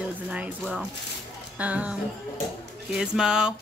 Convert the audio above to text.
Tonight as well. Gizmo.